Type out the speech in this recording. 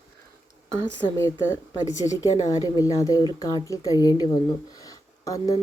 ആ സമയത്ത് പരിചരിക്കാൻ ആരുമില്ലാതെ ഒരു കാട്ടിൽ കഴിയേണ്ടി വന്നു. അന്നന്ന്.